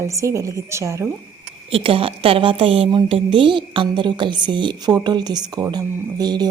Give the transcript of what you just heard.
కలిసి వెలిగించారు. ఇక తర్వాత ఏముంటుంది, అందరూ కలిసి ఫోటోలు తీసుకోవడం, వీడియో.